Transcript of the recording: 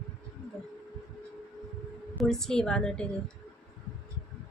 Full സ്ലീവാണ് കേട്ടോ ഇത്.